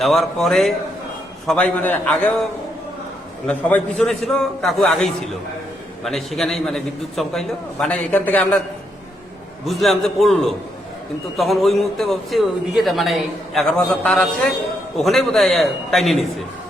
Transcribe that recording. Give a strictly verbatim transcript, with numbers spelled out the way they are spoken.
দেওয়ার পরে সবাই মানে আগেও মানে সবাই পিছনে ছিল, কাকু আগেই ছিল, মানে সেখানেই মানে বিদ্যুৎ চমকাইলো। মানে এখান থেকে আমরা বুঝলাম যে পড়লো, কিন্তু তখন ওই মুহূর্তে ভাবছি ওইদিকে মানে এগারো হাজার তার আছে, ওখানেই বোধ হয় টাইনে নিছে।